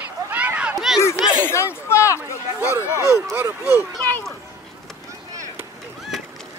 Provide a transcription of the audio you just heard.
Same spot. Butter blue, butter blue.